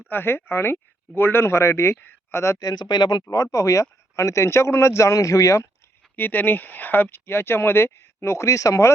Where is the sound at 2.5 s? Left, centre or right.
Left.